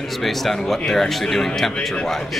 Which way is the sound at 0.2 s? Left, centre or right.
Centre.